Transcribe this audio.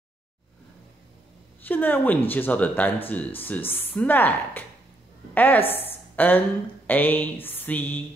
现在为你介绍的单字是 snack，S N A C。